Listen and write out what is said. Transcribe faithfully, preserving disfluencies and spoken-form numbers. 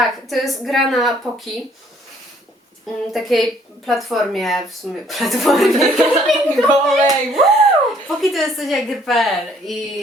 Tak, to jest gra na Poki. Mm, Takiej platformie, w sumie platformie gamingowej. Poki to jest coś jak gry kropka P L i.